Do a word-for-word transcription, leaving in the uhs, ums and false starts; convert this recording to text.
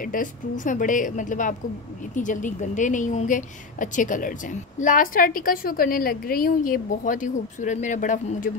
Dust proof हैं, बड़े मतलब आपको इतनी जल्दी गंदे नहीं होंगे, अच्छे कलर्स हैं। Last article show करने लग रही हूँ। ये बहुत ही खूबसूरत, मेरा बड़ा मुझे।